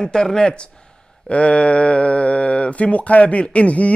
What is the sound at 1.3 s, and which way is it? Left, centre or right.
Speech, left.